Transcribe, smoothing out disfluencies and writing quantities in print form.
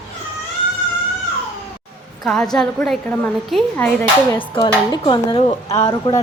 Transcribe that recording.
కాజాలు కూడా ఇక్కడ మనకి 5 అయితే వేసుకోవాలండి. కొందరు 6 కూడా.